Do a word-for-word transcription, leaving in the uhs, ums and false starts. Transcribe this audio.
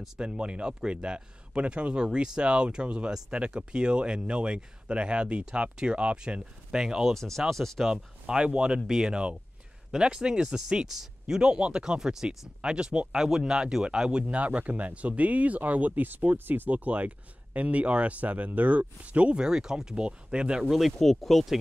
And spend money and upgrade that. But in terms of a resale, in terms of aesthetic appeal and knowing that I had the top tier option Bang and Olufsen sound system, I wanted B and O. The next thing is the seats. You don't want the comfort seats. I just won't, I would not do it. I would not recommend. So these are what the sports seats look like in the R S seven. They're still very comfortable. They have that really cool quilting.